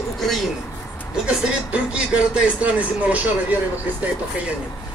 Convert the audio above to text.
Украины. Благословит другие города и страны земного шара верой во Христа и покаянием.